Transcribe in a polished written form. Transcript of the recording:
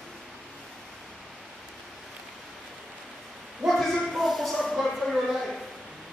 What is the purpose of God for your life?